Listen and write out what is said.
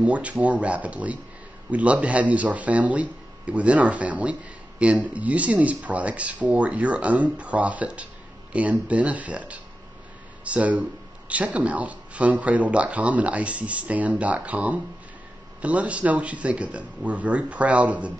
Much more rapidly. We'd love to have you as our family, within our family, in using these products for your own profit and benefit. So check them out, phonecradle.com and icstand.com, and let us know what you think of them. We're very proud of the